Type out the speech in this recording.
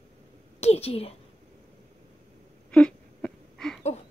Get it, Jada. Oh.